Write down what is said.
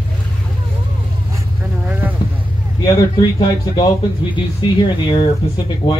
Coming right at us now. The other three types of dolphins we do see here in the area are Pacific white.